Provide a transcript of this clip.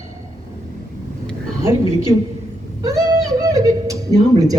ആര് വിളിക്കും? ഞാൻ വിളിച്ച.